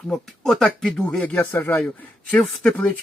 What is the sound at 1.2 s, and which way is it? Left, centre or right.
Speech, left.